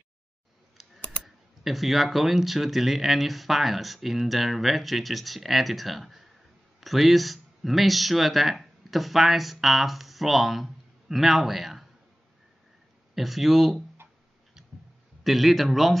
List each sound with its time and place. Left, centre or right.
0.7 s speech: centre
13.1 s speech: centre
15.2 s speech: centre